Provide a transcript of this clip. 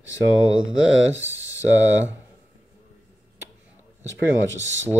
So this is pretty much a